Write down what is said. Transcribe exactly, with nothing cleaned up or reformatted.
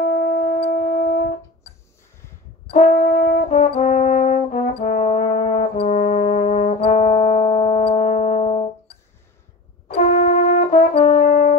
(no speech)